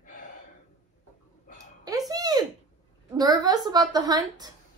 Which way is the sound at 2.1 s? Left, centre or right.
Centre.